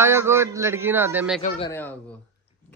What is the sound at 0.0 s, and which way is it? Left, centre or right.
A child's voice, centre.